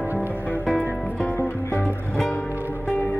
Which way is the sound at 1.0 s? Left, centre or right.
Left.